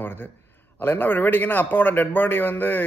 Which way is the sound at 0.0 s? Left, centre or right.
Left.